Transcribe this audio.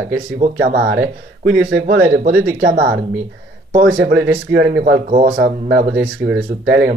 Che si può chiamare, quindi se volete potete chiamarmi. Poi se volete scrivermi qualcosa me la potete scrivere su Telegram.